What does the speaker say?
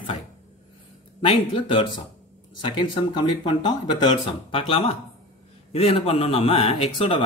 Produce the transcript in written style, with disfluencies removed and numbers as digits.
5. நைன்த்தில் third sum, second sum complete பண்ணிட்டோம். இப்போ third sum பார்க்கலாமா? இது என்ன பண்ணோம், நம்ம எக்ஸோட